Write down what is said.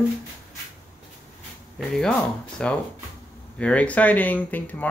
There you go. So, very exciting. Think tomorrow.